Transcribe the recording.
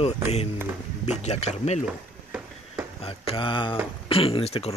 En Villacarmelo, acá en este